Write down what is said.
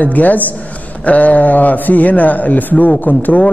جاز. في هنا ال flow control.